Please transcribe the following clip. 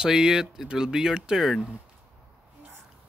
Say it, it will be your turn.